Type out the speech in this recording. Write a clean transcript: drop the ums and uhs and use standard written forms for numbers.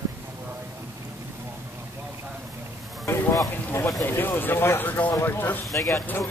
You're walking. Well, what they do is Your legs are going like this? They got two.